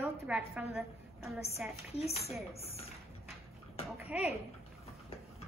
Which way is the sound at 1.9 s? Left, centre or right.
Left.